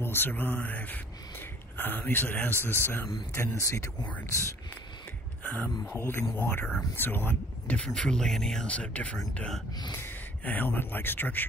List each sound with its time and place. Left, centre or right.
0.0 s speech: left
3.5 s speech: left
5.5 s speech: left
5.9 s speech: left
7.9 s speech: centre
9.9 s speech: left